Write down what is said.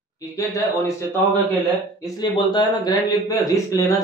Cricket है अनिश्चितताओं का खेल है, इसलिए बोलता है ना ग्रैंड लीग पे रिस्क लेना।